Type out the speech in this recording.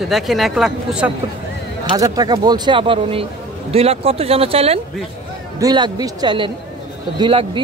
দেখেন 1,75,000 টাকা বলছে, আবার উনি 2 লাখ কত যেন চাইলেন, 2,20,000 চাইলেন। তো 2,20,000।